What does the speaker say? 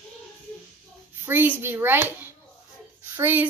Freezbee, right? Freeze.